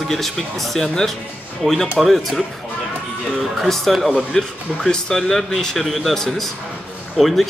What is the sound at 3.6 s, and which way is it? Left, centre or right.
Speech, centre.